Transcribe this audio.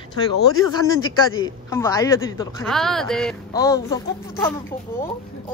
저희가 어디서 샀는지까지 한번 알려드리도록 하겠습니다. 아, 네. 우선 꽃부터 한번 보고.